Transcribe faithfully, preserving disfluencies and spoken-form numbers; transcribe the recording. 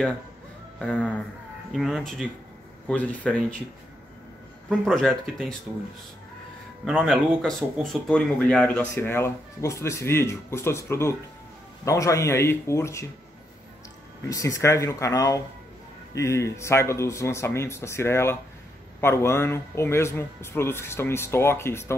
Uh, e um monte de coisa diferente para um projeto que tem estúdios. Meu nome é Lucas, sou consultor imobiliário da Cyrela. Se gostou desse vídeo, gostou desse produto? Dá um joinha aí, curte, se inscreve no canal e saiba dos lançamentos da Cyrela para o ano, ou mesmo os produtos que estão em estoque, estão